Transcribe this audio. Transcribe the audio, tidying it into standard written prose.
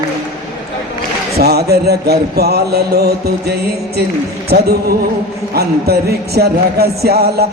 సాగర గర్భాల లోతు జయించింది చదువు, అంతరిక్ష రహస్యాల.